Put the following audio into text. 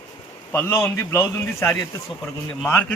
పల్లో ఉంది, బ్లౌజ్ ఉంది, శారీ అయితే సూపర్గా ఉంది. మార్కెట్.